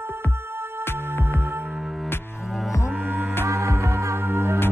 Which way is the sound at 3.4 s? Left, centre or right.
Right.